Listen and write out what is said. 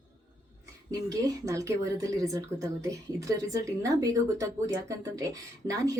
ನಿಮಗೆ 4 ವಾರದಲ್ಲಿ ರಿಸಲ್ಟ್ ಗೊತ್ತಾಗುತ್ತೆ. ಇದರ ರಿಸಲ್ಟ್ ಇನ್ನೂ ಬೇಗ ಗೊತ್ತಾಗ್ಬೋದು. ಯಾಕಂತಂದರೆ ನಾನು.